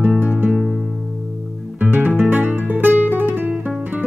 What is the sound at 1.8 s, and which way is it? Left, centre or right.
Guitar, right.